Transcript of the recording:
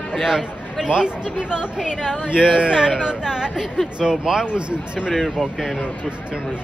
Yeah. But it used to be Volcano. I'm so sad about that. So mine was Intimidator Volcano, Twisted Timbers.